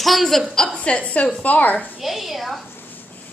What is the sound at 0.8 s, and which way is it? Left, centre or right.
A woman's voice, left.